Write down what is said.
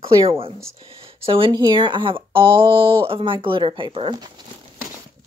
Clear ones. So in here I have all of my glitter paper.